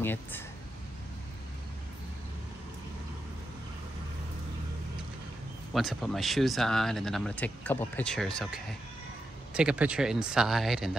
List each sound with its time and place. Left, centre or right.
0.0 s speech: centre
5.7 s speech: centre